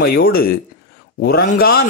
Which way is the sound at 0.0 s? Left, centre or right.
Left.